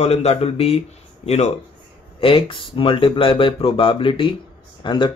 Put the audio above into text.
Column, that will be, you know, x multiplied by probability, and the